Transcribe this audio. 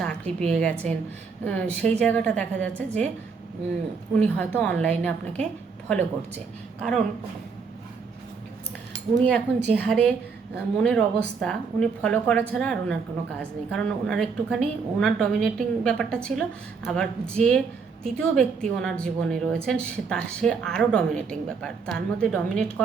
চাকরি পেয়ে গেছেন, সেই জায়গাটা দেখা যাচ্ছে যে উনি হয়তো অনলাইনে আপনাকে ফলো করছে। কারণ উনি এখন যে হারে মনের অবস্থা, উনি ফলো করা ছাড়া আর ওনার কোনো কাজ নেই। কারণ ওনার একটুখানি ওনার ডমিনেটিং ব্যাপারটা ছিল, আবার যে তৃতীয় ব্যক্তি ওনার জীবনে রয়েছেন সে আরও ডমিনেটিং ব্যাপার, তার মধ্যে ডমিনেট।